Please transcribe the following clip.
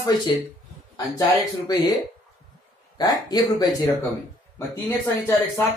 पैसे आहेत आणि 4 एक्स रुपये हे काय 1 रुपयाची रक्कम आहे. मग 3 एक्स आणि 4 एक्स 7.